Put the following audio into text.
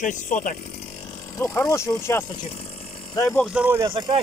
6 соток. Ну, хороший участочек. Дай бог здоровья заказчику.